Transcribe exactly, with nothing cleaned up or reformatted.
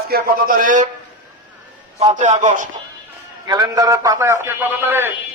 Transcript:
আজকে কত তারিখ? পাঁচই আগস্ট। ক্যালেন্ডারের পাতায় আজকে কত তারিখ?